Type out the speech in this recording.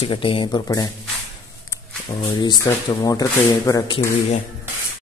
कटे यहीं पर पड़े हैं। और इस तरफ तो मोटर तो यहीं पर रखी हुई है।